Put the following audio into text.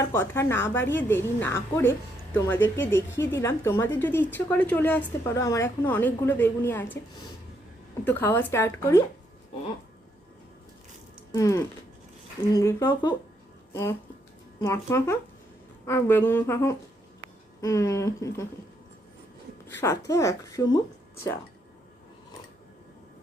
আর কথা না বাড়িয়ে দেরি না করে তোমাদেরকে দেখিয়ে দিলাম। তোমাদের যদি ইচ্ছে করে চলে আসতে পারো, আমার এখনও অনেকগুলো বেগুনি আছে। তো খাওয়া স্টার্ট করি। মুড়িটাও খুব মশমশা আর বেগুনি সাথে এক চুমুক চা।